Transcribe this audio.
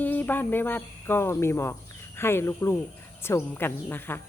บ้านแม่วัดก็มีหมอกให้ลูกๆชมกันนะคะ